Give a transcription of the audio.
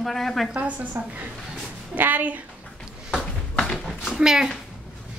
But I have my glasses on. Daddy, come here.